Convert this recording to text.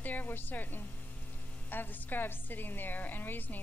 There were certain of the scribes sitting there and reasoning.